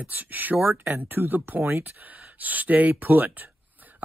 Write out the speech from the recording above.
It's short and to the point. Stay put.